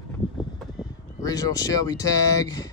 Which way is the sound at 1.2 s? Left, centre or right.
Centre.